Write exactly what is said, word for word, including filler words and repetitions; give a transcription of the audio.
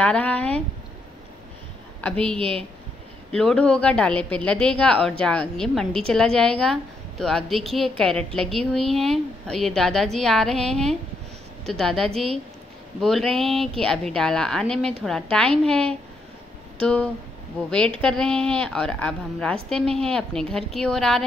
रहा है। अभी ये लोड होगा, डाले पे लदेगा और जा ये मंडी चला जाएगा। तो आप देखिए कैरेट लगी हुई हैं और ये दादाजी आ रहे हैं। तो दादाजी बोल रहे हैं कि अभी डाला आने में थोड़ा टाइम है, तो वो वेट कर रहे हैं। और अब हम रास्ते में हैं, अपने घर की ओर आ रहे हैं।